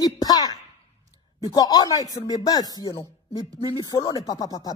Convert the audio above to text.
Nipa because all night me ba fie no, me follow ne papa papa.